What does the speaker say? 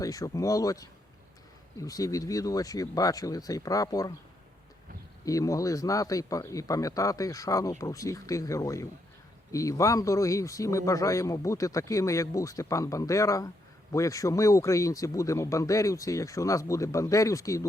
І щоб молодь і всі відвідувачі бачили цей прапор і могли знати і пам'ятати шану про всіх тих героїв. І вам, дорогі всі, ми бажаємо бути такими, як був Степан Бандера. Бо якщо ми, українці, будемо бандерівці, якщо у нас буде бандерівський дух,